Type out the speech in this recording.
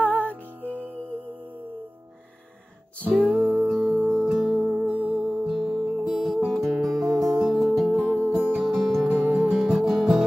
Lucky too.